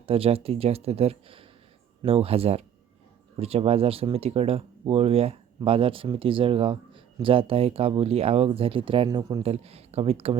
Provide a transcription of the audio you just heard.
तर जास्तीत जास्त दर 9000. पुढच्या बाजार समितीकडं वळूया. बाजार समिती जळगाव, जात आहे काबुली. आवक झाली 93 क्विंटल, कमीत कमी.